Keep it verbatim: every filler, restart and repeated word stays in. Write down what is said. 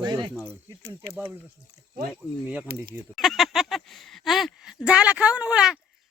दिवस मावळून. इथून त्या बाबळीपासून. नाही, मी एखाद दिवशी येतो. झाला खाऊन उळा.